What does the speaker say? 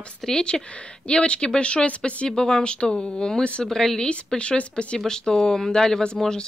Встречи. Девочки, большое спасибо вам, что мы собрались. Большое спасибо, что дали возможность.